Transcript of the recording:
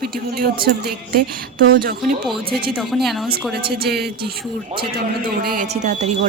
পিঠেপুলি উৎসব দেখতে। তো যখনই পৌঁছেছি তখনই অ্যানাউন্স করেছে যে যিশু উঠছে, তো আমরা দৌড়ে গেছি তাড়াতাড়ি করে।